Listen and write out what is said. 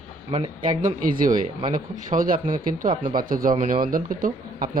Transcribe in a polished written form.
মানে একদম easy way, মানে খুব সহজে আপনারা কিন্তু আপনার বাচ্চার জন্ম নিবন্ধন কিন্তু আপনার।